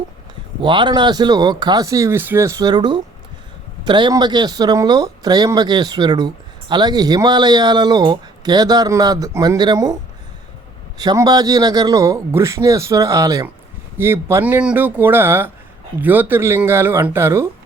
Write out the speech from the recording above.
వారణాసిలో కాశీ విశ్వేశ్వరుడు, త్రయంబకేశ్వరంలో త్రయంబకేశ్వరుడు, అలాగే హిమాలయాలలో కేదార్నాథ్ మందిరము, శంభాజీనగర్లో ఘృష్ణేశ్వర ఆలయం. ఈ 12 కూడా జ్యోతిర్లింగాలు అంటారు.